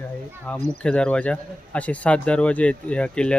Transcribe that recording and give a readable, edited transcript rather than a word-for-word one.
आहे हा मुख्य दरवाजा. असे 7 दरवाजे आहेत ह्या किल्ल्याला.